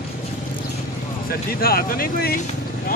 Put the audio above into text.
Sir जी था तो नहीं कोई?